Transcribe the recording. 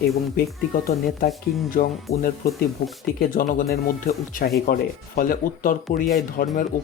এবং ব্যক্তিগত নেতা কিম জং উনের প্রতি ভক্তিকে জনগণের মধ্যে উৎসাহী করে। ফলে উত্তর কোরিয়ায় ধর্মের